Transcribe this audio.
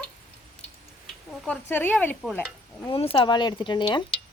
കുറച്ച് ചെറിയ വലിപ്പമുള്ള 3 സവാള എടുത്തിട്ടുണ്ട് ഞാൻ.